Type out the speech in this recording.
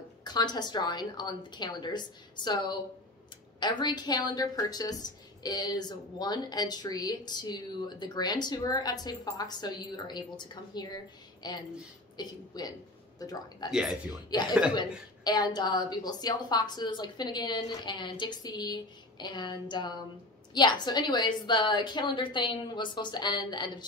Contest drawing on the calendars. So every calendar purchased is one entry to the Grand Tour at Save a Fox, so you are able to come here, and if you win the drawing, that is. Yeah, if you win. Yeah, if you win. And be able to see all the foxes like Finnegan and Dixie, and yeah, so anyways, the calendar thing was supposed to end the end of